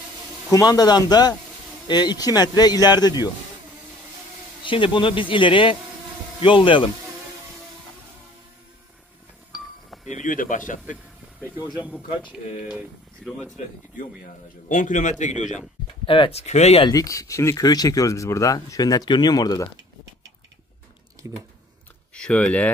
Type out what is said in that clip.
Kumandadan da 2 metre ileride diyor. Şimdi bunu biz ileriye yollayalım. Videoyu da başlattık. Peki hocam bu kaç kilometre gidiyor mu yani acaba? 10 kilometre gidiyor hocam. Evet, köye geldik. Şimdi köyü çekiyoruz biz burada. Şöyle net görünüyor mu orada da? Gibi. Şöyle.